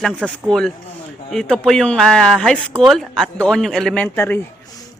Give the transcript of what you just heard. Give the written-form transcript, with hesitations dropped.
Lang sa school. Ito po yung high school at doon yung elementary.